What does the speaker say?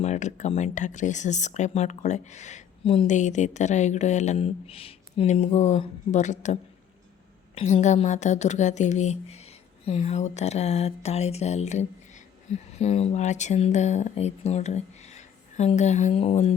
ಮಾಡಿರಿ, ಕಮೆಂಟ್ ಹಾಕಿರಿ, ಸಬ್ಸ್ಕ್ರೈಬ್ ಮಾಡ್ಕೊಳ್ಳಿ. ಮುಂದೆ ಇದೇ ಥರ ವಿಡಿಯೋ ಎಲ್ಲ ನಿಮಗೂ ಬರುತ್ತೆ. ಹಂಗೆ ಮಾತಾ ದುರ್ಗಾದೇವಿ ಅವತಾರ ತಾಳಿದ್ಲಲ್ರಿ, ಭಾಳ ಚಂದ ಐತೆ ನೋಡಿರಿ. ಹಂಗೆ ಹಂಗೆ ಒಂದು.